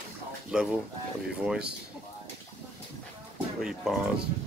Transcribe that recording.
Level of your voice, where you pause.